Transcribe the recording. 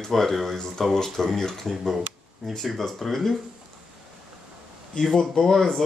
Тварью из-за того, что мир к ней был не всегда справедлив. И вот была.